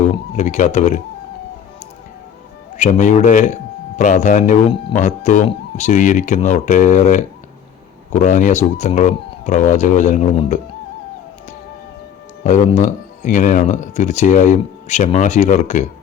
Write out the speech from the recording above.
ലഭിക്കാത്തവർ. ക്ഷമയുടെ പ്രാധാന്യവും മഹത്വവും വിശദീകരിക്കുന്ന ഒട്ടേറെ ഖുർആനിയ സൂക്തങ്ങളും പ്രവാചക വചനങ്ങളുമുണ്ട്. അതിലൊന്ന് ഇങ്ങനെയാണ്: തീർച്ചയായും ക്ഷമാശീലർക്ക്.